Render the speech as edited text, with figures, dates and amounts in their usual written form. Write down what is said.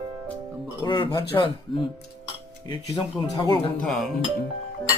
오늘 반찬 이 기성품 사골곰탕.